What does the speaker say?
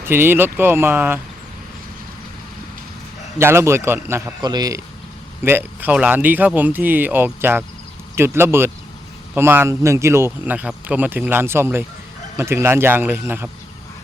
ทีนี้รถก็มา ยางระเบิดก่อนนะครับ ก็เลย แวะเข้าร้านดีครับผมที่ออกจากจุดระเบิด ประมาณ 1 กิโลนะครับ ก็มาถึงร้านซ่อมเลย มาถึงร้านยางเลยนะครับ